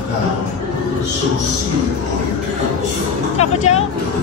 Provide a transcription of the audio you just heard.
Cup of Joe?